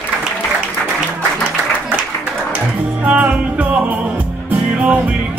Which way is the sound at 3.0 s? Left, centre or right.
Right.